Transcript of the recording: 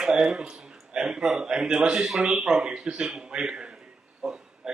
I have a question. I am Devashish Mandal from HPCL Mumbai Refinery. Okay. I